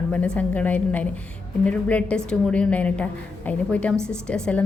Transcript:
തന്നെ സങ്കടമായിട്ടുണ്ടായിന്. പിന്നെ ഒരു ബ്ലഡ് ടെസ്റ്റും കൂടി ഉണ്ടായിന് കേട്ടോ. അതിന് പോയിട്ട് നമ്മൾ സിസ്റ്റേഴ്സ് എല്ലാം.